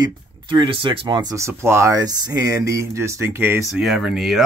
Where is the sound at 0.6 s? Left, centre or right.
Right.